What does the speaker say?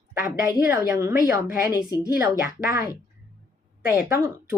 ตราบใดที่เรายังไม่ยอมแพ้ในสิ่งที่เราอยากได้ แต่ต้องถูก